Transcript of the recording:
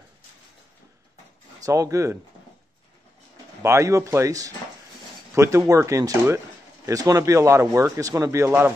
It's all good. Buy you a place. Put the work into it. It's going to be a lot of work. It's going to be a lot of